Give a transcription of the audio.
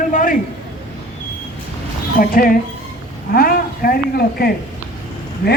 മാറി. പക്ഷേ ആ കാര്യങ്ങളൊക്കെ.